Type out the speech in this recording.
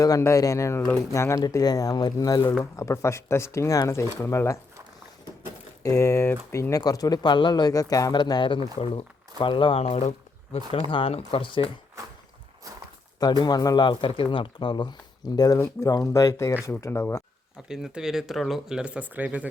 കണ്ട തരാനുള്ളൂ, ഞാൻ കണ്ടിട്ടില്ല, ഞാൻ വരുന്നല്ലേ ഉള്ളൂ. അപ്പോൾ ഫസ്റ്റ് ടെസ്റ്റിംഗ് ആണ് സൈക്കിളുമുള്ള. പിന്നെ കുറച്ചുകൂടി പള്ളമുള്ളവർക്ക് ക്യാമറ നേരെ നിൽക്കുള്ളൂ. പള്ളമാണ് അവിടെ വെക്കണ സാധനം. കുറച്ച് തടി മണ്ണുള്ള ആൾക്കാർക്ക് ഇത് നടക്കണുള്ളൂ. ഇതിന്റെ അതിലും ഗ്രൗണ്ടായിട്ട് ഷൂട്ട് ഉണ്ടാവുക. അപ്പോൾ ഇന്നത്തെ വീഡിയോ ഇത്രേ ഉള്ളൂ. എല്ലാവരും സബ്സ്ക്രൈബ് ചെയ്ത്.